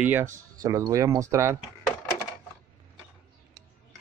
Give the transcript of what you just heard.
Se las voy a mostrar.